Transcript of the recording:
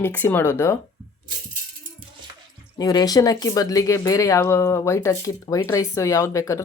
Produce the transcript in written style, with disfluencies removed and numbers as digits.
Mixie ಮಾಡೋದು. ನೀವು ration ಅಕ್ಕಿ ಬದಲಿಗೆ ಬೇರೆ ಯಾವ ವೈಟ್ ಅಕ್ಕಿ, ವೈಟ್ ರೈಸ್ ಯಾವ್ದು ಬೇಕಾದರೂ.